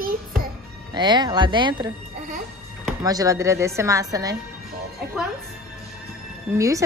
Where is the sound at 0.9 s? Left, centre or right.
Centre.